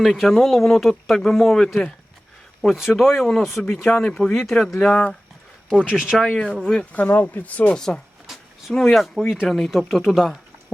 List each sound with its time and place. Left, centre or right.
0.0 s speech: centre
2.6 s speech: centre
5.6 s speech: centre
6.3 s speech: centre
7.8 s a sound: centre
8.8 s speech: centre